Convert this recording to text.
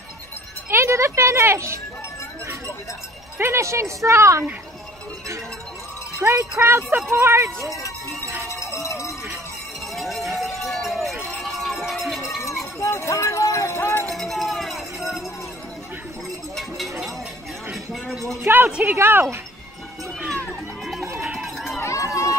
Into the finish. Finishing strong. Great crowd support. Go, Tyler! Tyler! Go, T, go!